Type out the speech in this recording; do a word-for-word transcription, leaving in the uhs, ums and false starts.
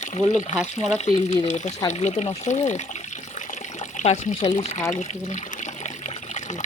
বললো ঘাস মরা তেল দিয়ে দেবে, তা শাকগুলো তো নষ্ট হয়ে যাবে। পাঁচমিশালি শাক একটুখানি।